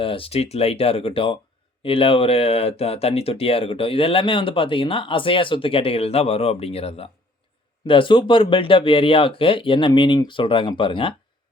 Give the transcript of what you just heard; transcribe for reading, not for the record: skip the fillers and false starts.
Street லைட்டாக இருக்கட்டும், இல்லை ஒரு தண்ணி தொட்டியாக இருக்கட்டும், இது எல்லாமே வந்து பார்த்திங்கன்னா அசையா சொத்து கேட்டகரியில் தான் வரும் அப்படிங்கிறது தான். இந்த super build up ஏரியாவுக்கு என்ன மீனிங் சொல்கிறாங்க பாருங்கள்.